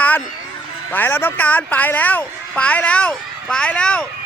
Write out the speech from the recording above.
าร ไปแล้วน้องการไปแล้ว ไปแล้ว ไปแล้ว